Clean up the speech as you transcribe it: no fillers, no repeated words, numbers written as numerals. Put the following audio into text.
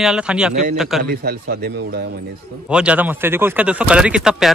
नहीं डाला था नहीं आपके टक्कर नहीं, खाली में? साल सादे में उड़ाया मैंने इसको. बहुत ज्यादा मस्त है. देखो इसका दोस्तों, कलर ही कितना प्यारा.